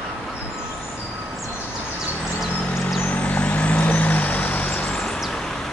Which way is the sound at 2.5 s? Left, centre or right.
Left.